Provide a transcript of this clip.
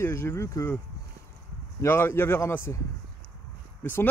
Et j'ai vu que il y avait ramassé. Mais son